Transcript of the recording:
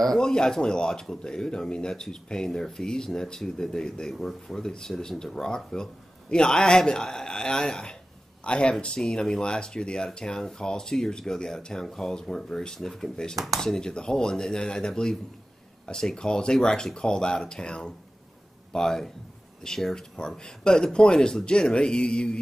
Well, yeah, it's only logical, David. I mean, that's who's paying their fees, and that's who they work for, the citizens of Rockville. You know, I haven't seen. I mean, last year the out of town calls. 2 years ago, the out of town calls weren't very significant based on the percentage of the whole. And I believe I say calls; they were actually called out of town by the sheriff's department. But the point is legitimate. You.